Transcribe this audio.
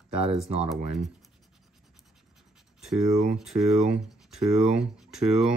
That is not a win. 2, 2, 2, 2.